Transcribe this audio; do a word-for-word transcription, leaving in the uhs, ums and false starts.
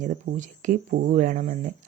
പൂജയ്ക്ക് പൂവ് വേണമെന്ന്.